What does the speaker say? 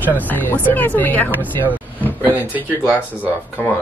Trying to see We'll see you guys when we get home. Raylene, take your glasses off. Come on.